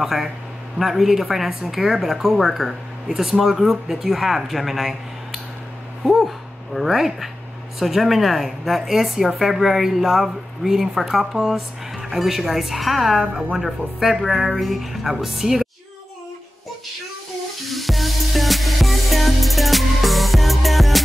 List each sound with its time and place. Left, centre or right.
0.0 s a woman's voice: centre
13.2 s speech: centre
13.5 s a woman's voice: centre
17.6 s music: centre